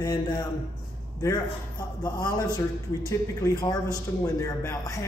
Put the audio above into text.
And the olives are, we typically harvest them when they're about